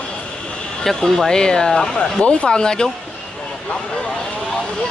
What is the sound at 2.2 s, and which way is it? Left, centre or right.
Speech, left.